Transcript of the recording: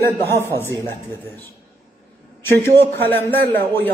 Daha faziletlidir. Çünkü o kalemlerle o